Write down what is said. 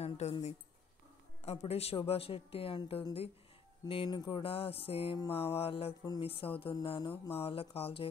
అంటుంది. అప్పుడే శోభా శెట్టి అంటుంది, నేను కూడా సేమ్ మా వాళ్ళకు మిస్ అవుతున్నాను, మా వాళ్ళకు కాల్.